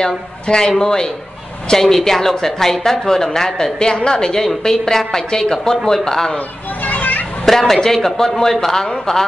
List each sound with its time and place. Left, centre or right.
0.0 s a woman's voice: left
3.8 s a woman's voice: left
4.6 s a woman's voice: centre
6.8 s children playing: left
7.4 s a woman's voice: centre